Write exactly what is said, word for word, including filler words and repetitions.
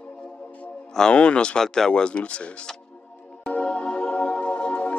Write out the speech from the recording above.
Aún nos falta aguas dulces.